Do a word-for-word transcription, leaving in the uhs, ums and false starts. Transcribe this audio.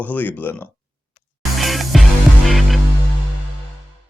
Поглиблено.